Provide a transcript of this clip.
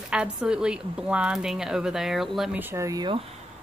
Absolutely blinding over there. Let me show you.